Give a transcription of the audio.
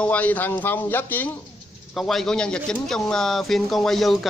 Quay thằng Phong giáp chiến, con quay của nhân vật chính trong phim con quay du.